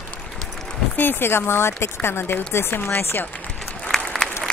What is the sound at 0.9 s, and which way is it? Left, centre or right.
Speech, left.